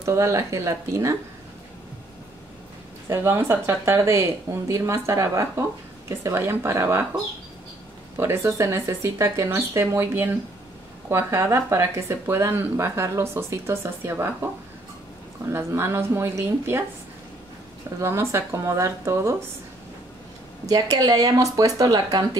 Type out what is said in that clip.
Toda la gelatina. Se los vamos a tratar de hundir más para abajo, que se vayan para abajo. Por eso se necesita que no esté muy bien cuajada para que se puedan bajar los ositos hacia abajo. Con las manos muy limpias. Los vamos a acomodar todos. Ya que le hayamos puesto la cantidad